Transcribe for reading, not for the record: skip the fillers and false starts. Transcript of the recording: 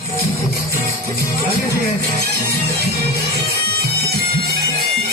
谢谢。